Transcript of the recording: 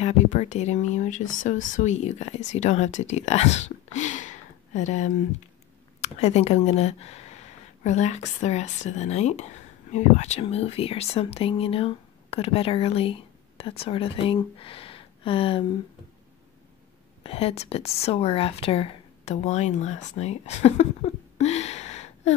Happy birthday to me, which is so sweet, you guys. You don't have to do that. But I think I'm gonna relax the rest of the night. Maybe watch a movie or something, you know? Go to bed early, that sort of thing. Head's a bit sore after the wine last night.